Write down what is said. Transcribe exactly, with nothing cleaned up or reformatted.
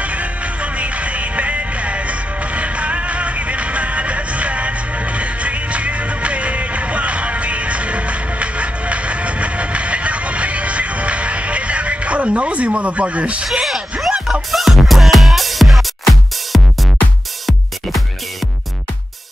What a nosy motherfucker. Shit! What the fuck, man?